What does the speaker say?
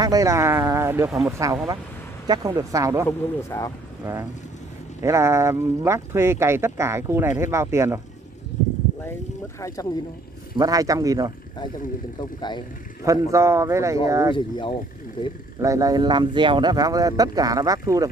Đây là được khoảng một sào không bác? Chắc không được sào đúng không? Không, không được sào. Vâng. Thế là bác thuê cày tất cả cái khu này hết bao tiền rồi? Này mất 200.000 thôi. Mất 200.000 rồi. 200.000 tiền công cày. Phân do với lại nhiều lại làm dèo nữa phải không? Tất cả là bác thu được.